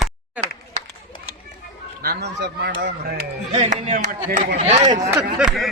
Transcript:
ನಾನೊಂದ್ ಸ್ವಲ್ಪ ಮಾಡ.